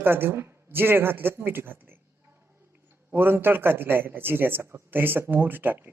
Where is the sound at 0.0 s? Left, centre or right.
Right.